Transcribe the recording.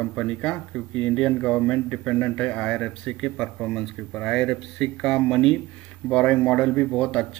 Company का, क्योंकि Indian government dependent है आईआरएफसी के परफॉर्मेंस के ऊपर। आईआरएफसी का money borrowing model भी बहुत अच्छा।